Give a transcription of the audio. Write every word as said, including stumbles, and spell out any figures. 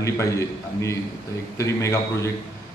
पाहिजे. आम्ही एकतरी मेगा प्रोजेक्ट.